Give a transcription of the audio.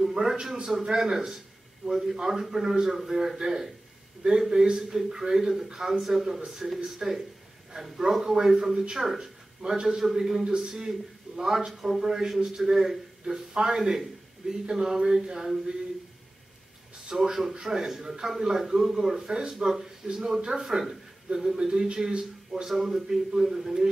The merchants of Venice were the entrepreneurs of their day. They basically created the concept of a city-state and broke away from the church, much as you're beginning to see large corporations today defining the economic and the social trends. You know, a company like Google or Facebook is no different than the Medicis or some of the people in the Venetian.